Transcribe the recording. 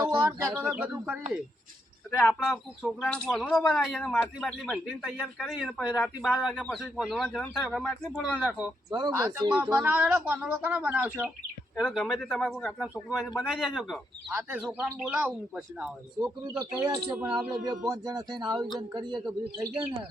એવું આમ કહેતો હતો બધું કરીએ. એટલે આપણા કોઈક છોકરાને કોનોડો બનાવીએ અને માટલી બાટલી બંધીને તૈયાર કરી અને પછી રાતે 12 વાગ્યા પછી કોનોડો જન્મ થયો કે માટલી ફોડવાનું રાખો. હા તો બરોબર છે એ તો. બનાવો હેડો, કોનોડો કોને બનાવશો? એટલે ગમે તે તમારે કોઈક આટલા છોકરો એને બનાવી દેજો કે. હા, તે છોકરાને બોલાવું હું પછી ના હોય. છોકરું તો તૈયાર છે, પણ આપણે બે પાંચ જણા થઈને આયોજન કરીએ તો બધું થઈ જાય ને.